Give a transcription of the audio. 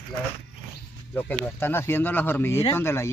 Lo que nos están haciendo las hormiguitas donde la